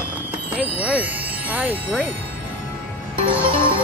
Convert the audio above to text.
They were. I agree.